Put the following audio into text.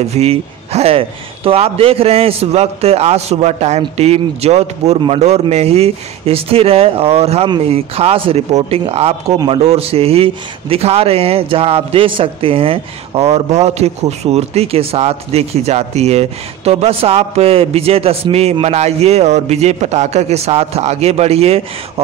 भी है। तो आप देख रहे हैं इस वक्त आज सुबह टाइम टीम जोधपुर मंडोर में ही स्थिर है और हम खास रिपोर्टिंग आपको मंडोर से ही दिखा रहे हैं, जहां आप देख सकते हैं और बहुत ही खूबसूरती के साथ देखी जाती है। तो बस आप विजयदशमी मनाइए और विजय पताका के साथ आगे बढ़िए।